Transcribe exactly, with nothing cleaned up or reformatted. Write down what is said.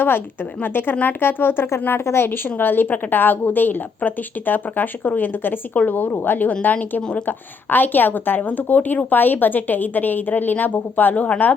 ವಾಗಿರುತ್ತವೆ. ಮಧ್ಯ ಕರ್ನಾಟಕ ಅಥವಾ ಉತ್ತರ ಕರ್ನಾಟಕದ ಎಡಿಷನ್ಗಳಲ್ಲಿ ಪ್ರಕಟ ಆಗುವುದೇ ಇಲ್ಲ. ಪ್ರತಿಷ್ಠಿತ ಪ್ರಕಾಶಕರು ಎಂದು ಕರೆಸಿಕೊಳ್ಳುವವರು ಅಲ್ಲಿ ಹೊಂದಾಣಿಕೆ ಮೂಲಕ ಆಯ್ಕೆಯಾಗುತ್ತಾರೆ. ಒಂದು ಕೋಟಿ ರೂಪಾಯಿ ಬಜೆಟ್ ಇದ್ದರೆ ಇದರಲ್ಲಿನ ಬಹುಪಾಲು ಹಣ.